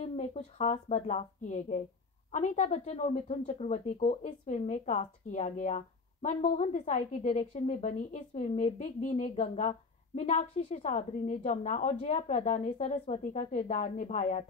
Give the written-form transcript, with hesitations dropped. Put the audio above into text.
Film में कुछ खास बदलाव किए गए। अमिताभ बच्चन और मिथुन चक्रवर्ती को इस फिल्म में कास्ट किया गया। मनमोहन देसाई की डायरेक्शन में बनी इस फिल्म में बिग बी ने गंगा, मीनाक्षी शेषाद्री ने जमुना और जया प्रदा ने सरस्वती का किरदार निभाया।